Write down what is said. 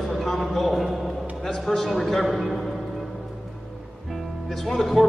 For a common goal, and that's personal recovery. And it's one of the core